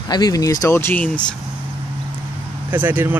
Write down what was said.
I've even used old jeans because I didn't want